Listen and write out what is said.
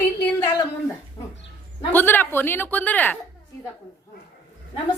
ಇಲ್ಲಿಂದ ಅಲ್ಲ, ಮುಂದೆ. ಕುಂದ್ರಪ್ಪು, ನೀನು ಕುಂದ್ರ. ಸೀದಾ ಕುಂದ್ರ. ನಮಸ್ಕಾರ.